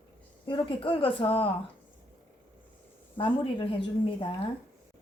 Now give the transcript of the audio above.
이렇게 긁어서 마무리를 해줍니다.